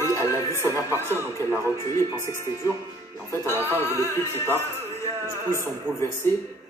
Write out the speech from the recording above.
Elle a vu sa mère partir, donc elle l'a recueilli et pensait que c'était dur. Et en fait, à la fin, elle voulait plus qu'il parte. Du coup, ils sont bouleversés.